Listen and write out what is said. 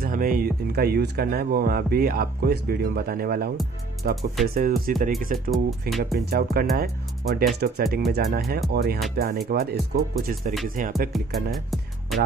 हमें इनका यूज़ करना है वो मैं भी आपको इस वीडियो में बताने वाला हूँ। तो आपको फिर से उसी तरीके से to finger pinch out करना है और डेस्कटॉप सेटिंग में जाना है और यहाँ पे आने के बाद इसको कुछ इस तरीके से यहाँ पे क्लिक करना है और।